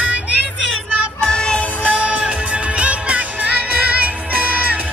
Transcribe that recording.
This is my fight song. Take back my life song.